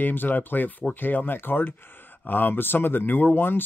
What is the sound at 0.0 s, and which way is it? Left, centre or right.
Speech, left.